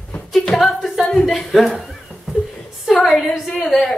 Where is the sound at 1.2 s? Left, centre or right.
Centre.